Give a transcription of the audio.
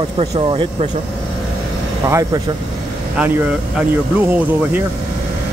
Pressure or head pressure or high pressure, and your blue hose over here.